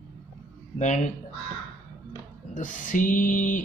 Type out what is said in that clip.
Then the C.